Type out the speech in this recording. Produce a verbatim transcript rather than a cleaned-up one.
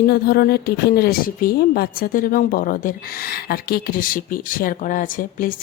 বিভিন্ন ধরনের tiffin recipe বাচ্চাদের এবং বড়দের আর cake recipe share করা আছে, প্লিজ।